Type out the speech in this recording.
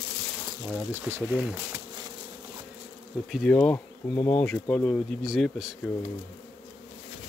Regardez ce que ça donne. Le PDA, pour le moment, je vais pas le diviser parce que.